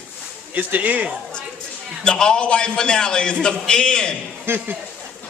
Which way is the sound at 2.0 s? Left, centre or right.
Centre.